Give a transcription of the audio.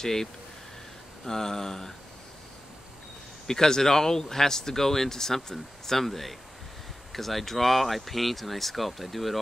Shape, because it all has to go into something someday. Because I draw, I paint, and I sculpt. I do it